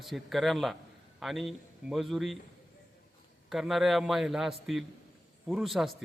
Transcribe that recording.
शेतकऱ्यांना आणि मजुरी करणाऱ्या महिला असतील, पुरुष असतील.